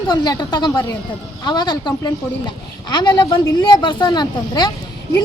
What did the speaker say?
ಒಂದು ಲೆಟರ್ ತಗೊಂಬರ್ರಿ ಅಂತಂದ್ರು. ಆವಾಗ ಅಲ್ಲಿ ಕಂಪ್ಲೇಂಟ್ ಕೊಡಿಲ್ಲ. ಆಮೇಲೆ ಬಂದು ಇಲ್ಲೇ ಬರ್ಸೋಣ ಅಂತಂದರೆ.